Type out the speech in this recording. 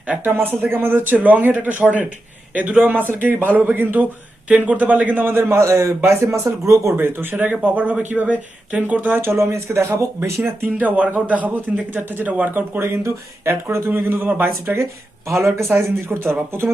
একটা মাসেল থেকে আমাদের হচ্ছে লং হেড, একটা শর্ট হেড, এই দুটো মাসেলকে ভালোভাবে কিন্তু ট্রেন করতে পারলে কিন্তু আমাদের bicep muscle grow করবে। তো সেটাকে প্রপার ভাবে কিভাবে ট্রেন করতে হয় চলো আমি আজকে দেখাবো। বেশি না, তিনটা ওয়ার্কআউট দেখাবো, 3 থেকে 4টা যেটা ওয়ার্কআউট করে কিন্তু অ্যাড করে তুমি কিন্তু তোমার বাইসেপটাকে ভালো একটা সাইজ ইনক্রিজ করতে পারবা। প্রথমে।